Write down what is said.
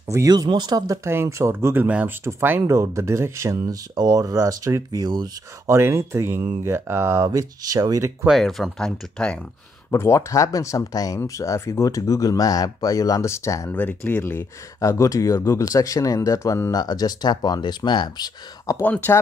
We use most of the times our Google Maps to find out the directions or street views or anything which we require from time to time. But what happens sometimes, if you go to Google Map, you'll understand very clearly. Go to your Google section and that one, just tap on these maps. Upon